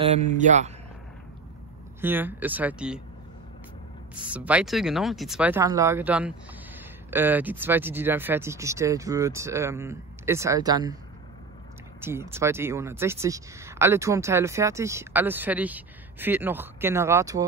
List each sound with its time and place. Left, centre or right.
0.0 s speech: centre
2.0 s speech: centre
4.1 s speech: centre
12.0 s speech: centre